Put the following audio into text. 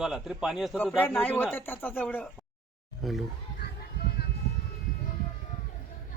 आला तरी पाणी असतं तर जात कपडे नाही नव्हती ना. होते त्याचा जवळ. हॅलो.